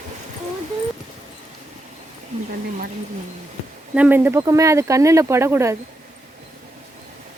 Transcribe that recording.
நம்ம இந்த பக்கமே அது கண்ணில் படக்கூடாது.